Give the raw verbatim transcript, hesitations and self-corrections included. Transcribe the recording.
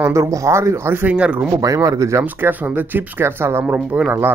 வந்து ரொம்ப ஹாரி ஹாரிஃபைங்காக இருக்குது, ரொம்ப பயமாக இருக்குது. ஜம்ப் ஸ்கேர்ஸ் வந்து சீப் ஸ்கேர்ஸாக இல்லாமல் ரொம்பவே நல்லா.